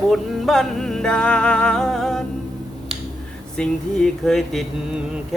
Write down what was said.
บุญบันดาล สิ่งที่เคยติดแค